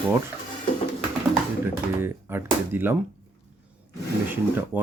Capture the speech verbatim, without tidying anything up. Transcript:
পর এটাকে আটকে দিলাম, মেশিনটা।